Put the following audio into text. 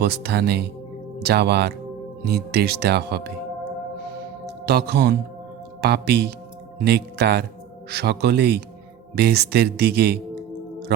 গন্তব্যস্থানে যাওয়ার নির্দেশ দেওয়া হবে। তখন পাপী নেককার সকলেই বেহেশতের দিকে।